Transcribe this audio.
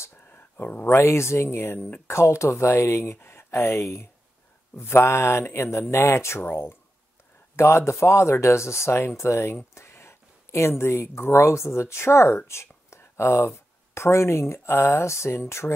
Raising and cultivating a vine in the natural. God the Father does the same thing in the growth of the church, of pruning us and